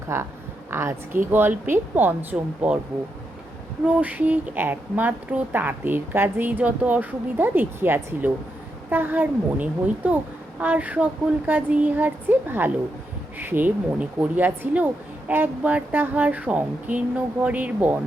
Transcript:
আজকে গল্পের পঞ্চম পর্ব। রসিক একমাত্র তাঁতের কাজেই যত অসুবিধা দেখিয়াছিল, তাহার মনে হইত আর সকল কাজই ইহার চেয়ে ভালো। সে মনে করিয়াছিল, একবার তাহার সংকীর্ণ ঘরের।